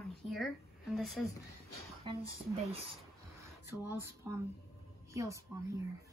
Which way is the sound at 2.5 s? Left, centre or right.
Centre.